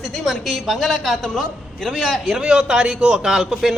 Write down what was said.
మనకి బంగాళాఖాతంలో 20వ తారీఖు ఒక అల్పపీడనం.